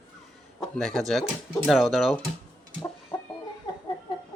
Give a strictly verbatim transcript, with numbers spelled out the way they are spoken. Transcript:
দেখা যাক, দাঁড়াও দাঁড়াও।